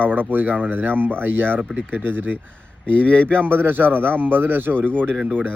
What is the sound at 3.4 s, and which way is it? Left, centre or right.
A man's voice, right.